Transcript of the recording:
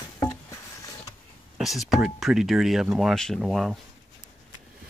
This is pretty dirty. I haven't washed it in a while.